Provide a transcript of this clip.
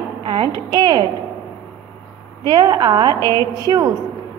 and 8. There are 8 shoes.